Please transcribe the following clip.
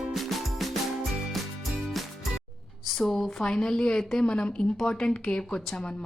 So finally అయితే మనం important కేవ్కి వచ్చామన్నమాట.